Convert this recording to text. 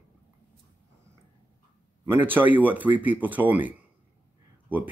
I'm going to tell you what three people told me. What